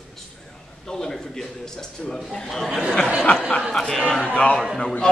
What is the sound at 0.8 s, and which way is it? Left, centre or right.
A man's voice, centre.